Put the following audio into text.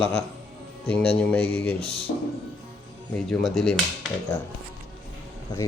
Palaka. Tingnan nyo maigi, guys. Medyo madilim. Teka.